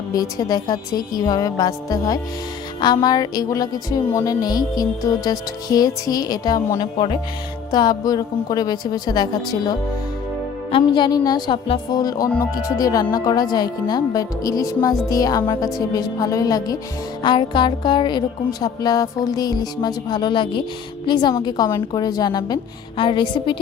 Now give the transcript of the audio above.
বেছে দেখাচ্ছে কিভাবে বাছতে হয়। আমার এগুলো কিছুই মনে নেই, কিন্তু জাস্ট খেয়েছি এটা মনে পড়ে। তো আব্বু এরকম করে বেছে বেছে দেখাচ্ছিল। আমি জানি না শাপলা ফুল অন্য কিছু দিয়ে রান্না করা যায় কিনা, বাট ইলিশ মাছ দিয়ে আমার কাছে বেশ ভালোই লাগে। আর কার কার এরকম শাপলা ফুল দিয়ে ইলিশ মাছ ভালো লাগে প্লিজ আমাকে কমেন্ট করে জানাবেন। আর রেসিপিটি